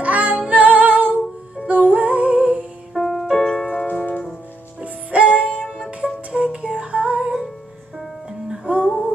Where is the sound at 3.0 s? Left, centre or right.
Centre.